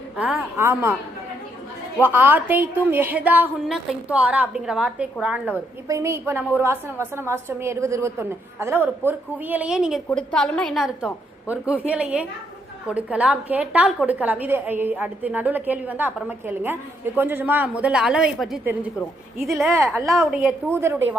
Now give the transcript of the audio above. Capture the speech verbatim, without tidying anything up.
ஆ ஆமா. ஆத்தைத்தும் எஹதாஹுன்ன கின்துவாரா அப்படிங்கிற வார்த்தை குரான்ல வரும். இப்பயுமே இப்போ நம்ம ஒரு வாசனம் வசனம் வாசிச்சோமே இருபது இருபத்தொன்னு, அதில் ஒரு பொற் குவியலையே நீங்கள் கொடுத்தாலும்னா என்ன அர்த்தம்? ஒரு குவியலையே கொடுக்கலாம், கேட்டால் கொடுக்கலாம். இது அடுத்து நடுவில் கேள்வி வந்தால் அப்புறமா கேளுங்க. இது கொஞ்சம் கொஞ்சமாக முதல்ல அளவை பற்றி தெரிஞ்சுக்கிறோம். இதில் அல்லாஹ்வுடைய தூதருடைய.